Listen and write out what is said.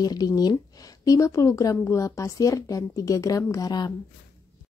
Air dingin, 50 gram gula pasir, dan 3 gram garam.